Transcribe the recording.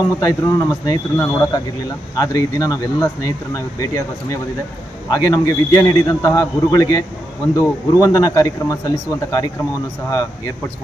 ಸುತ್ತಮುತ್ತ ಇದ್ರೂ ನಮ್ಮ ಸ್ನೇಹಿತರನ್ನ ನೋಡೋಕ್ಕಾಗಿರಲಿಲ್ಲ. ಆದರೆ ಈ ದಿನ ನಾವೆಲ್ಲ ಸ್ನೇಹಿತರನ್ನ ಇವತ್ತು ಭೇಟಿಯಾಗುವ ಸಮಯ ಬಂದಿದೆ. ಹಾಗೆ ನಮಗೆ ವಿದ್ಯೆ ನೀಡಿದಂತಹ ಗುರುಗಳಿಗೆ ಒಂದು ಗುರುವಂದನಾ ಕಾರ್ಯಕ್ರಮ ಸಲ್ಲಿಸುವಂಥ ಕಾರ್ಯಕ್ರಮವನ್ನು ಸಹ ಏರ್ಪಡಿಸ್ಕೊಂಡು.